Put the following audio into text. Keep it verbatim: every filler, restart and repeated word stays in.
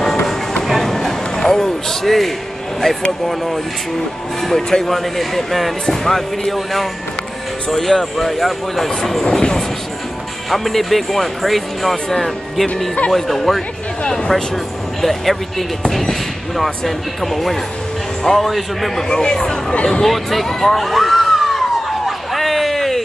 Oh shit. Hey, what going on YouTube? Your boy Trayvon in that bit, man. This is my video now. So yeah, bro, y'all boys are seeing me on some shit. I'm in that bit going crazy, you know what I'm saying? Giving these boys the work, the pressure, the everything it takes, you know what I'm saying, to become a winner. Always remember, bro, it will take hard work. Hey!